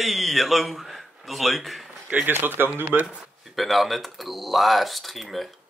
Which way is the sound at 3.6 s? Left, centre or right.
Centre.